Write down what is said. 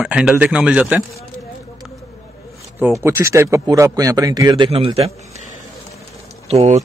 Handle देखने को मिल जाता है। तो कुछ इस टाइप का पूरा आपको यहाँ पर इंटीरियर देखने को मिलता है। तो।